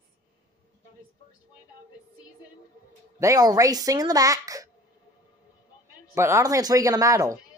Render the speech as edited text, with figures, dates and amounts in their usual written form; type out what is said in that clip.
They are racing in the back. But I don't think it's really going to matter.